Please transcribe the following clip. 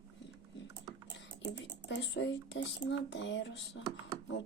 І підписуйтесь на Дейроса.